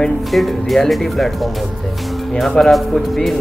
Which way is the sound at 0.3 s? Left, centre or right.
Centre.